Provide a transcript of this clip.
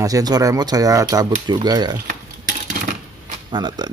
Nah, sensor remote saya cabut juga ya. Mana tadi?